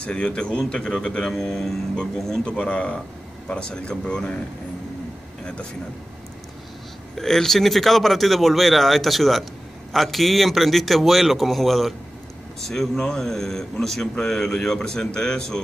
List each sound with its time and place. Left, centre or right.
0.0 s speech: centre
2.4 s speech: centre
7.2 s speech: centre